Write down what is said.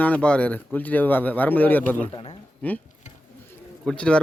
நானும் பார்க்குறாரு. குளிச்சுட்டு வரும்போது எப்படி இருப்பாரு? ம், குளிச்சுட்டு வர.